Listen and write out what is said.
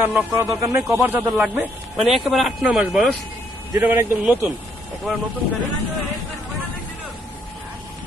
Knock করা দরকার নেই। কভার যাদের লাগবে, মানে একেবারে 8-9 মাস বয়স, যেটা মানে একদম নতুন, একেবারে নতুন গাড়ি।